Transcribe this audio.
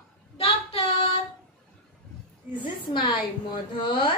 Doctor. This is my mother.